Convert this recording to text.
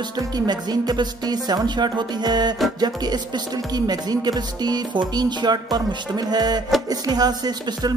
Pistol की magazine capacity 7 shot होती है, जबकि इस पिस्टल की magazine capacity 14 shot पर मुश्तमिल है। इस लिहाज से इस पिस्टल।